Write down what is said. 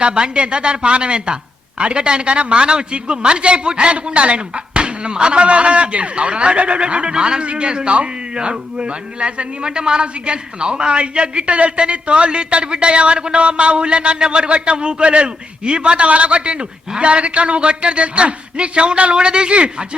బండి ఎంత, దాని పానం ఎంత? అడిగటానికైనా మానవ సిగ్గు మనిషి అయి పుట్టినందుకు ఉండాలి నువ్వు. మానం సిగ్గేస్తావు? మానం సిగ్గేస్తావు? బండి లైసెన్స్ నీమంటే మానం సిగ్గేస్తున్నావు. మా అయ్య గిట్ట తెలిస్తే నీ తోలు తీస్తాడు బిడ్డ. ఏమనుకున్నావా? మా ఊళ్ళో నన్ను ఎవరు కొట్టినా ఊకోలేదు. ఈ పాట వాళ్ళ కొట్టిండు. ఇవాళ గిట్ల నువ్వు కొట్టినాడు తెలిస్తే నీ చెవుండలు ఊడదీసి.